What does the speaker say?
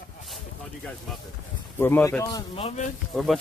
They called you guys Muppets. We're Muppets. They call us Muppets? We're a bunch.